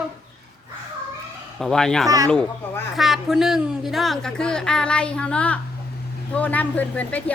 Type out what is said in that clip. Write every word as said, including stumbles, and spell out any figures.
เพราะว่ายากน้ำลูก ขาดผู้หนึ่งพี่น้องก็คืออะไรเฮาเนาะ โทรนำเพิ่นเพิ่นไปเที่ยว